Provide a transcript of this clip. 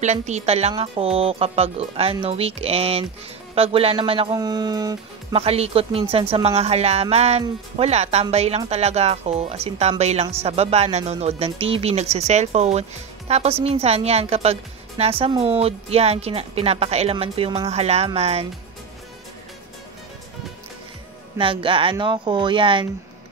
Plantita lang ako kapag weekend. Pag wala naman akong makalikot minsan sa mga halaman, wala, tambay lang talaga ako. As in, tambay lang sa baba, nanonood ng TV, nagse-cellphone. Tapos minsan yan, kapag nasa mood, yan, pinapakailaman ko yung mga halaman. Nag-aano ko, yan.